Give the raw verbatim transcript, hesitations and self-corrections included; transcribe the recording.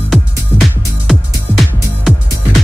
(no speech)